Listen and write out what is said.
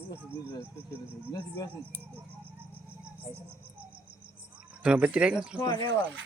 તમે બચી રહી.